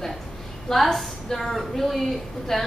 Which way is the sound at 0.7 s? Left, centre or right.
Centre.